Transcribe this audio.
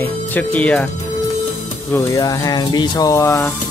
Trước khi gửi hàng đi cho.